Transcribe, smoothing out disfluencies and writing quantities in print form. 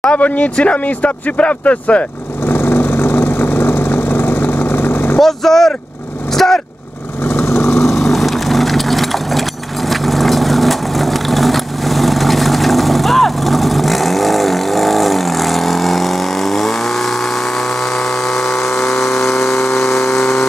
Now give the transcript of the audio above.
Závodníci na místa, připravte se! Pozor! Start!